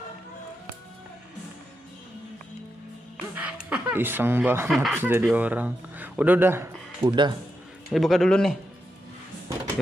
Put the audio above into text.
Iseng banget jadi orang. Udah. Ini buka dulu nih.